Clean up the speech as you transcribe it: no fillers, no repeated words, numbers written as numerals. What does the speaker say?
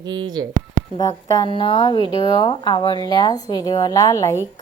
की जय. भक्तांनो, व्हिडिओ आवडल्यास व्हिडिओला लाईक.